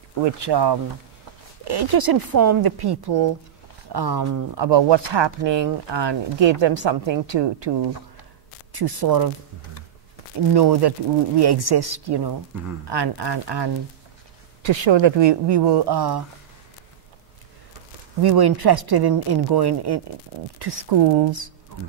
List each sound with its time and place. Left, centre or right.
0.2 s speech: right
8.7 s speech: right
10.5 s speech: right
18.2 s speech: right